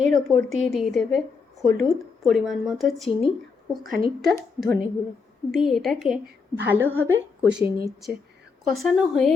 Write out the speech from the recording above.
এর ওপর দিয়ে দিয়ে দেবে হলুদ, পরিমাণ মতো চিনি ও খানিকটা ধনে গুঁড়ো দিয়ে এটাকে ভালোভাবে কষিয়ে নিচ্ছে। কষানো হয়ে।